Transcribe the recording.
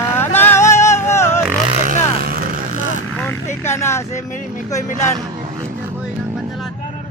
Ala, oy, oy, oy, muntik na. Muntik ka na si Mikoy Milan. Boy ng Bansalan.